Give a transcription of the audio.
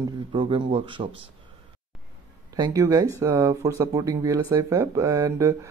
Program workshops. Thank you guys for supporting VLSIfab, and